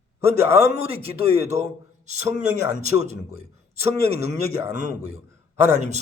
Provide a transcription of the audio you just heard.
그런데 아무리 기도해도 성령이 안 채워지는 거예요. 성령의 능력이 안 오는 거예요. 하나님.